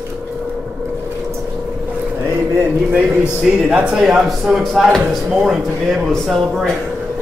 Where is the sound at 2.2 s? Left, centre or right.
Right.